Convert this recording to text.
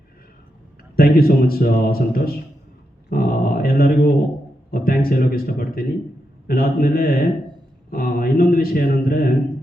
Thank you so much, Santosh. ಎಲ್ಲರಿಗೂ thanks ಹೇಳೋಕೆ ಇಷ್ಟಪಡ್ತೀನಿ. ಅದಾದಮೇಲೆ ಇನ್ನೊಂದು ವಿಷಯ ಏನಂದರೆ.